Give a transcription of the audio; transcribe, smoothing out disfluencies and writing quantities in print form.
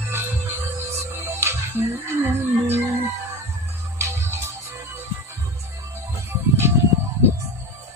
Remember.